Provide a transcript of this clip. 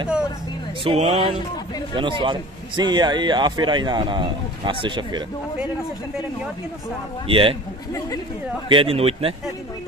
Suando, dando suada. Sim, e aí a feira aí na sexta-feira? A feira na sexta-feira é melhor do que no sábado. E é? Porque é de noite, né? É de noite.